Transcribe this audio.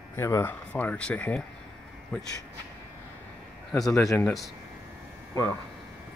We have a fire exit here, which has a legend that's, well,